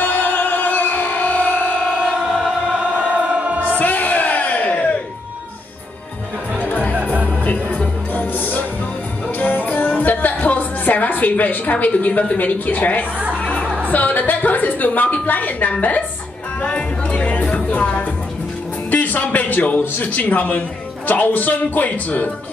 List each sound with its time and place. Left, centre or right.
0.0 s music: left
3.2 s music: right
3.6 s music: left
6.6 s music: left
6.9 s music: right
7.4 s music: left
8.1 s music: left
13.8 s a woman's voice: left
16.6 s a woman's voice: left
18.9 s music: left
19.8 s a woman's voice: left